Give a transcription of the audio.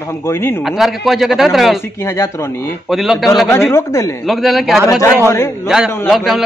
हम गइनी नु। आ तोहर के कोई जगह देखत रहो। मौसी के यहाँ जात रहनी। ओदी लॉकडाउन लगल। दरोगा जी रोक देले। लॉक देले कि आज मत जा घरे, लॉकडाउन। लॉकडाउन।